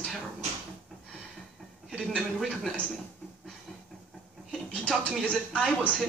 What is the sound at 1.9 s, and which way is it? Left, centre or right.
Speech, centre.